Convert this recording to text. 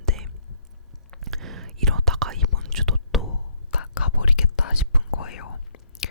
이러다가 이번 주도 또 다 가버리겠다 싶은 거예요.